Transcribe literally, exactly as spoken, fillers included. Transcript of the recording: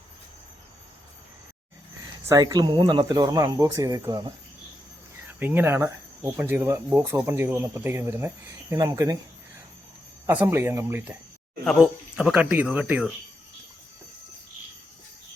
Cycle മൂന്നെണ്ണത്തിൽ ഒരെണ്ണം unbox ചെയ്തേക്കുകയാണ്. അപ്പോൾ ഇങ്ങനെയാണ് ഓപ്പൺ ചെയ്ത് ബോക്സ് ഓപ്പൺ ചെയ്ത് വന്നപ്പോഴത്തേക്കും വരുന്നത്. ഇനി നമുക്കിനി അസംബിൾ ചെയ്യാം കംപ്ലീറ്റ്. അപ്പോൾ അപ്പോൾ കട്ട് ചെയ്തു, കട്ട് ചെയ്തു.